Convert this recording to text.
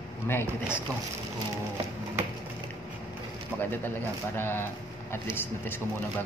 Mamaya ititest ko kung maganda talaga para at least na-test ko muna bago.